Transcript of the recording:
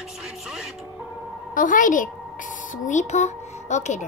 Sweep, sweep. Oh, hi there, sweeper. Okay then.